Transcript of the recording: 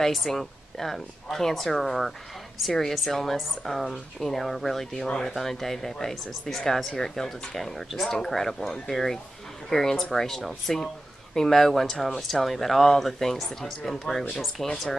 Facing cancer or serious illness, you know, are really dealing with on a day-to-day basis. These guys here at Gilda's Gang are just incredible and very, very inspirational. See, I mean, Mo one time was telling me about all the things that he's been through with his cancer.